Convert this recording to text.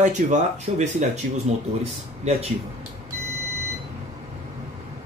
Vai ativar, deixa eu ver se ele ativa os motores. Ele ativa.